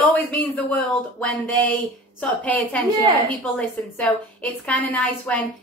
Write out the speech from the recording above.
Always means the world when they sort of pay attention and when people listen. So it's kind of nice when